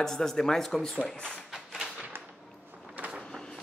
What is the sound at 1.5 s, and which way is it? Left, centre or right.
Thump, centre.